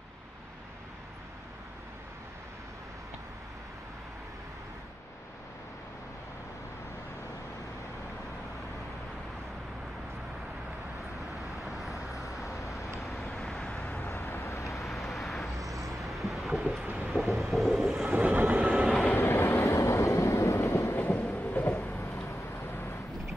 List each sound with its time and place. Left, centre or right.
11.6 s vehicle: centre
14.1 s vehicle: left
14.6 s vehicle: left
14.9 s vehicle: centre
16.8 s vehicle: right
17.1 s vehicle: centre
18.0 s train: right
18.7 s train: centre
19.1 s vehicle: left
19.8 s train: left
21.6 s vehicle: left